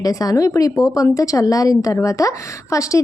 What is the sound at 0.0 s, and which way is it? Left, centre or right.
A woman's voice, left.